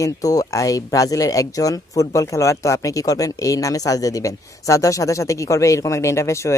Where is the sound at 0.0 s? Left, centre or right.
Left.